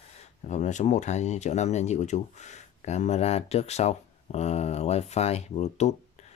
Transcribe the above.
Sản phẩm này số 1, 2,5 triệu nha anh chị cô chú. Camera trước sau, wifi, bluetooth.